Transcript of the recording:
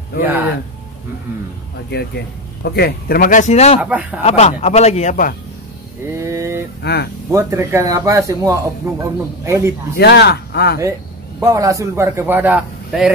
Oh, ya. Iya. Oke, oke. Oke, terima kasih, nah. Apa? Apa? Apa lagi? Apa? Buat rekan apa semua oknum-oknum elit di sini. Ya. Bawalah Sulbar kepada daerah.